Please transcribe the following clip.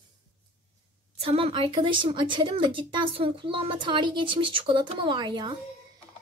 Tamam arkadaşım, açarım da cidden son kullanma tarihi geçmiş çikolata mı var ya?